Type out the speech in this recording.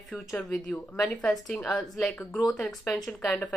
Future with you, manifesting as like a growth and expansion kind of.